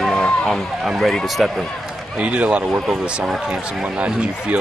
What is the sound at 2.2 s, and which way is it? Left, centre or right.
Speech, right.